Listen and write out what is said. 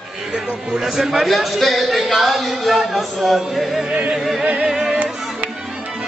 Que Cocula es el mariachi de Tecalitlán los soles.